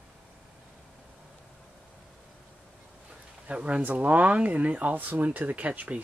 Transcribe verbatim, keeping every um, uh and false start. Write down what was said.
That runs along and it also into the catch basin.